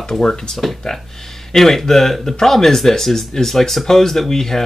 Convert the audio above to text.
The work and stuff like that. Anyway, the problem is this, is like suppose that we